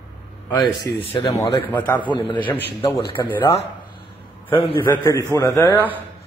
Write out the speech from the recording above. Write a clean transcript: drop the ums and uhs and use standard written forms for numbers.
هاي سيدي، السلام عليكم. ما تعرفوني ما نجمش ندور الكاميرا، فهمتني، في التليفون هذايا.